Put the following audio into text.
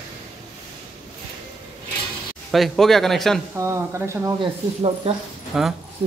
भाई हो गया कनेक्शन? हाँ, कनेक्शन हो गया स्विच लोड का। हाँ।